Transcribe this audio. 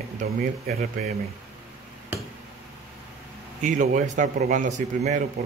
2000 RPM. Y lo voy a estar probando así primero.